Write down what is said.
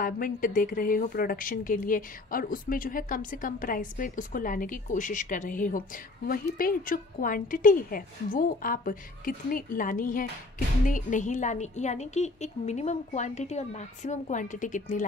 Requirement देख रहे हो प्रोडक्शन के लिए और उसमें जो है कम से कम प्राइस में उसको लाने की कोशिश कर रहे हो। वहीं पे जो क्वांटिटी है वो आप कितनी लानी है, कितनी नहीं लानी, यानी कि एक मिनिमम क्वांटिटी और मैक्सिमम क्वांटिटी कितनी।